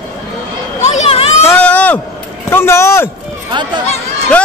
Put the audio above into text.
加油！公隊！